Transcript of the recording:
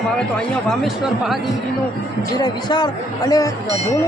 આવે તો અહીંયા વામેશ્વર મહાદેવજીનું જે વિશાળ અને જૂનું.